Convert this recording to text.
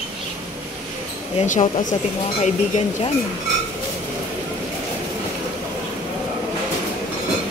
Ayan, shout out sa ating mga kaibigan dyan.